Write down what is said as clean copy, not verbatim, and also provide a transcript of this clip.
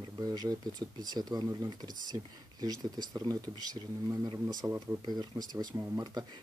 БЖ 5520037 лежит этой стороной, то бишь серийным номером на салатовой поверхности 8 марта.